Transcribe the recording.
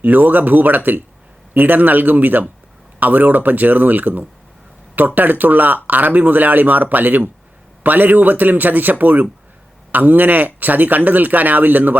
ലോകഭൂപടത്തിൽ ഇടം നൽകും വിധം അവരോടൊപ്പം ചേർന്ന് നിൽക്കുന്നു. തൊട്ടടുത്തുള്ള അറബി മുതലാളിമാർ പലരും പല രൂപത്തിലും ചതിച്ചപ്പോഴും അങ്ങനെ ചതി കണ്ടു നിൽക്കാനാവില്ലെന്ന്.